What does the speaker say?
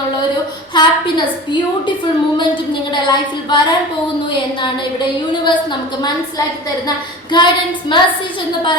ഒരു happiness, beautiful momentum നിങ്ങളുടെ ലൈഫിൽ വരാൻ പോകുന്നു എന്നാണ് ഇവിടെ യൂണിവേഴ്സ് നമുക്ക് മനസ്സിലാക്കി തരുന്ന ഗൈഡൻസ് മെസ്സേജ് എന്ന്.